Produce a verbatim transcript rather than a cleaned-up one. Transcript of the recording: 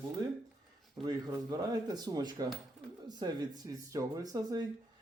Були. Ви їх розбираєте. Сумочка, це від, відстягується цей.